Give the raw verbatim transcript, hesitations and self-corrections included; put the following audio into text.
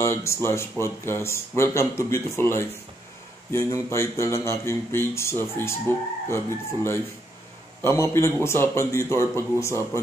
Slash podcast. Welcome to Beautiful Life. Yan yung title ng aking page sa Facebook, uh, Beautiful Life. Ang mga pinag-uusapan dito or pag-uusapan.